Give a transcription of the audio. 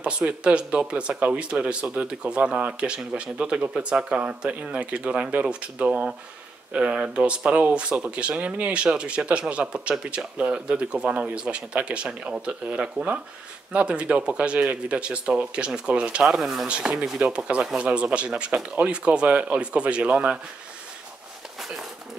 Pasuje też do plecaka Whistler, jest to dedykowana kieszeń właśnie do tego plecaka, te inne jakieś do Rinderów czy do Sparrowów, są to kieszenie mniejsze, oczywiście też można podczepić, ale dedykowaną jest właśnie ta kieszeń od Raccoona. Na tym wideopokazie, jak widać, jest to kieszeń w kolorze czarnym. Na naszych innych wideopokazach można już zobaczyć na przykład oliwkowe, zielone.